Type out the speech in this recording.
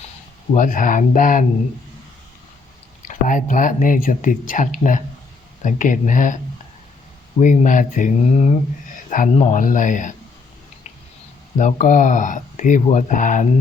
หัวฐานด้าน ซ้ายพระนี่จะติดชัดนะ สังเกตไหมฮะ วิ่งมาถึงฐานหมอนเลยอ่ะ แล้วก็ที่หัวฐาน